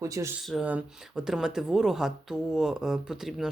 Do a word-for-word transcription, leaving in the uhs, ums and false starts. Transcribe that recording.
Хочеш е, отримати ворога, то е, потрібно.